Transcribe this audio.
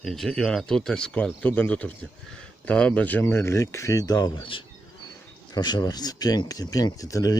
Idzie i ona tutaj składa, tu będą trutnie. To będziemy likwidować. Proszę bardzo, pięknie, pięknie. Telewizja.